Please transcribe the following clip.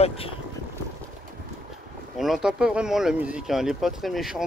On l'entend pas vraiment la musique, hein. Elle est pas très méchante.